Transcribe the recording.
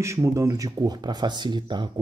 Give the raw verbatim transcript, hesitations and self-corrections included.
Mudando de cor para facilitar a